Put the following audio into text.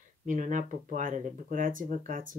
Minunat popoarele, bucurați-vă că ați